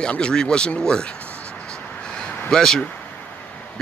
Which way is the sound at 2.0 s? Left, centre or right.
Centre.